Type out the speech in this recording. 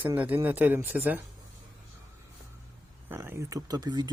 Şimdi dinletelim size. Hemen YouTube'da bir video.